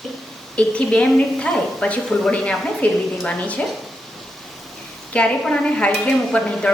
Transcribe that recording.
1થી 2 minute થાય પછી ફૂલવડીને આપણે ફેરવી દેવાની છે. ક્યારે પણ આને હાઈ ફ્લેમ ઉપર નહીં.